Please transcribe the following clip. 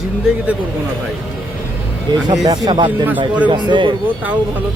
জিন্দেগিতে করবো না ভাই। এইসব ব্যবসা বাদ দেন ভাই, ঠিক আছে? করবো তাও ভালো।